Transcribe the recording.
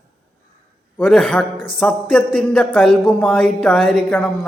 ഒരു സത്യത്തിന്റെ കൽബുമായിട്ടായിരിക്കണം.